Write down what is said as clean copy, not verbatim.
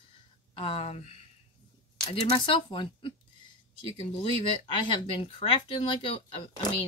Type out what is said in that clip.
I did myself one. If you can believe it. I have been crafting like I mean,